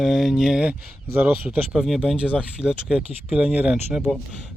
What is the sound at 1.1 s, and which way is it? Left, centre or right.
Speech, right.